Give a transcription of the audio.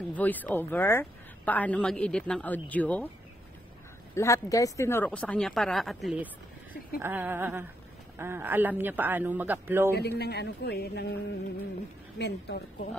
Voice over, paano mag-edit ng audio. Lahat guys, tinuro ko sa kanya para at least alam niya paano mag-upload. Galing ng ano ko eh, ng mentor ko.